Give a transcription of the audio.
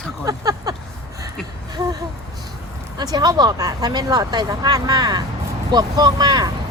ก่อน อันที่เขาบอกอะถ้าแม่นหลอดไต่สะพานมาขวบคลองมา